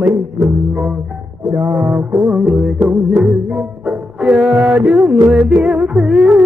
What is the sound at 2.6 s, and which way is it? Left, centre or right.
Music, centre.